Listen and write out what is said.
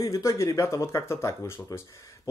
И в итоге, ребята, вот как-то так вышло. То есть